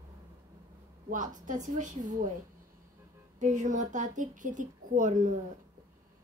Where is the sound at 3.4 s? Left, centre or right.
Right.